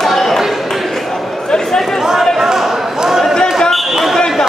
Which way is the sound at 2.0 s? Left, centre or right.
Centre.